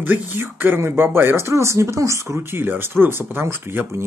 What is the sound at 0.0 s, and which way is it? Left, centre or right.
A man's voice, right.